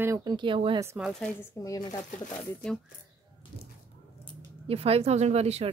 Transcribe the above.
मैंने ओपन किया हुआ है स्मॉल साइज़, इसकी मेजरमेंट आपको बता देती हूँ। ये 5000 वाली शर्ट।